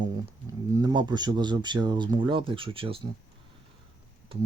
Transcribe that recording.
Нема про що навіть взагалі розмовляти, якщо чесно.